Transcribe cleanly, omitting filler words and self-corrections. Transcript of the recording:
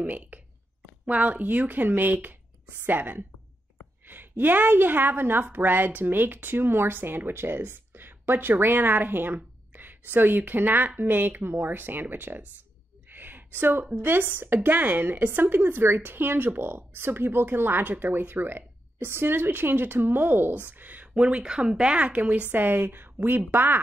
Make? Well, you can make 7. Yeah, you have enough bread to make 2 more sandwiches, but you ran out of ham, so you cannot make more sandwiches. So this, again, is something that's very tangible, so people can logic their way through it. As soon as we change it to moles, when we come back and we say we buy